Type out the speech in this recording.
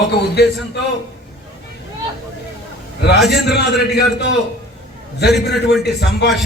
ఒక ఉద్దేశంతో రాజేంద్రనాథ్ రెడ్డి గారితో జరిపినటువంటి సంభాషణ.